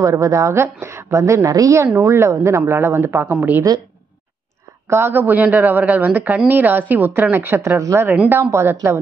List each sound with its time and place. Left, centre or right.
0.0 s a woman's voice: right
4.8 s a woman's voice: right